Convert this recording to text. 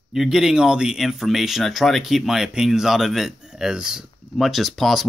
You're getting all the information. I try to keep my opinions out of it as much as possible.